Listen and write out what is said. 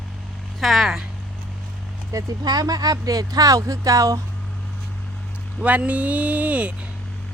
ค่ะ จะสิพามาอัปเดตข้าวคือเก่า วันนี้